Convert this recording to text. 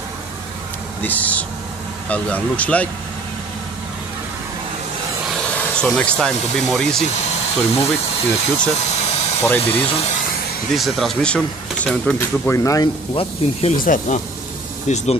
This is how it looks like. So next time to be more easy to remove it in the future for any reason. This is the transmission, 722.9. What in hell is that? Ah, this don't.